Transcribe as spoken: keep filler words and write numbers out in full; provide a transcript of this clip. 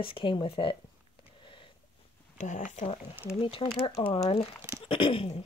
This came with it. But I thought, let me turn her on.